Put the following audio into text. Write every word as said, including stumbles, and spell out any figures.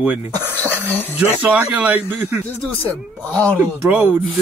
Whitney. Just so I can like be. This dude said bottles, bro.